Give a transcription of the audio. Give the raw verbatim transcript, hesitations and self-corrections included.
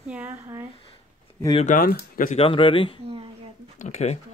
Yeah, hi. You have your gun? You got your gun ready? Yeah, I got it. Okay.